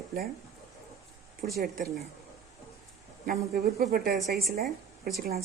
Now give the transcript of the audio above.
பிடிச்சி எடுத்துடலாம். நமக்கு விருப்பப்பட்ட சைஸில் பிடிச்சிக்கலாம்.